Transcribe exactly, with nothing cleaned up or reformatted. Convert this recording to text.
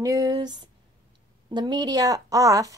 News, the media off.